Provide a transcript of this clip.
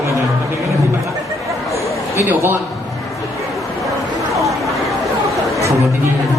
โอเคงั้นพี่ไปละ เฮ้ยเดี๋ยวก่อน ขับรถดีๆนะ